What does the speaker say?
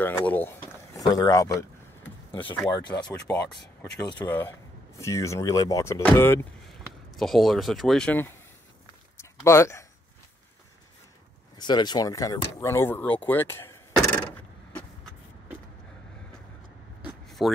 Going a little further out, but it's just wired to that switch box, which goes to a fuse and relay box under the hood. It's a whole other situation. But like I said, I just wanted to kind of run over it real quick.